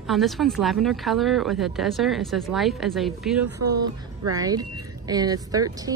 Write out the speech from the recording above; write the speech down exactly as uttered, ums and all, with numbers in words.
Um, this one's lavender color with a desert. It says life is a beautiful ride, and it's thirteen.